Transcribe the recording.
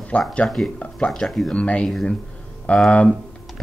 Flak Jacket. Flak Jacket is amazing.